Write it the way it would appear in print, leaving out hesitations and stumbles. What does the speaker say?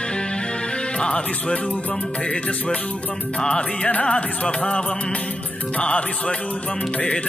ആദിസ്വരൂപം തേജസ്വരൂപം ആദിയനാദി സ്വഭാവം, ആദിസ്വരൂപം തേജ.